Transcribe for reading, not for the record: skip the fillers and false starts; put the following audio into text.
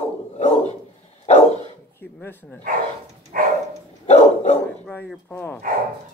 You keep missing it. Right by your paw.